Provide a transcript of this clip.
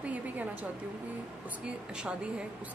ये भी कहना चाहती हूँ कि उसकी शादी है, उस।